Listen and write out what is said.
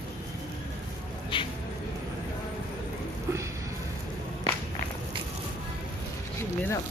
मेरा।